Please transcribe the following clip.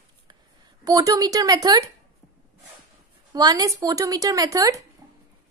Potometer method. One is potometer method.